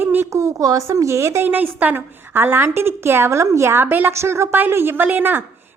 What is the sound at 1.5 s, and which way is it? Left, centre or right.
A woman's voice, right.